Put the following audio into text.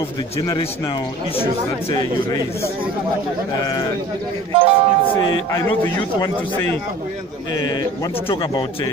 Of the generational issues that you raise. I know the youth want to talk about.